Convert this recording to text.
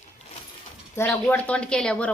जरा गोड तोंड केल्या बरं.